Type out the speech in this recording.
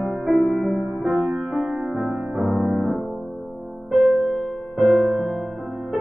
(no speech)